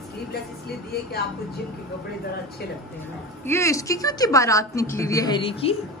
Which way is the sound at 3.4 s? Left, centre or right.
Centre.